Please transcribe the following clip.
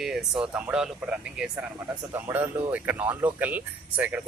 So తమ్ముడు వాళ్ళు ఇప్పుడు రన్నింగ్ చేశారనమాట. సో తమ్ముడు వాళ్ళు ఇక్కడ non local. So ఇక్కడ.